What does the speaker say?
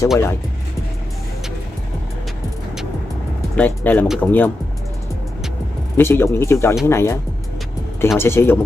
Sẽ quay lại. Đây là một cái cọng nhôm. Nếu sử dụng những cái chiêu trò như thế này á thì họ sẽ sử dụng một.